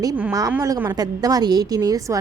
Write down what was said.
మామూలుగా మన పెద్దవారు 18 ఇయర్స్.